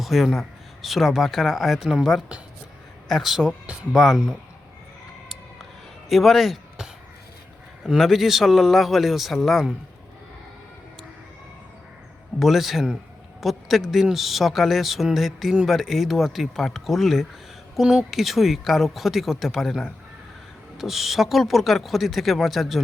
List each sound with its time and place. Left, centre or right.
0.0 s speech: centre
3.1 s speech: centre
6.1 s speech: centre
7.9 s speech: centre
12.4 s speech: centre